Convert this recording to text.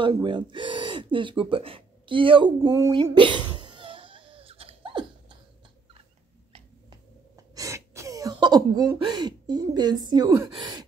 Aguento. Desculpa. Que algum imbecil.